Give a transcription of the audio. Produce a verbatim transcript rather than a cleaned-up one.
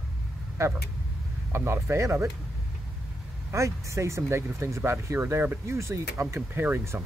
Ever. I'm not a fan of it. I say some negative things about it here or there, but usually I'm comparing something.